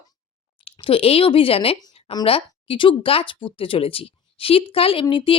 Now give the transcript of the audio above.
তো এই অভিযানে আমরা কিছু গাছ পুঁততে চলেছি। শীতকাল এমনিতেই।